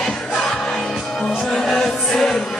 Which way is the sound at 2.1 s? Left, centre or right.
Centre.